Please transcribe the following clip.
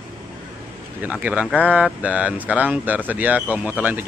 Tujuan Angke berangkat dan sekarang tersedia Commuter Line.